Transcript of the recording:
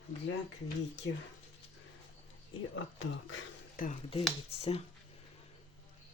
Для квітів. І отак. Так, дивіться.